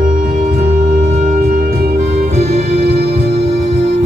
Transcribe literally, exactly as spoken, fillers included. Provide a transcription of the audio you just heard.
(no speech)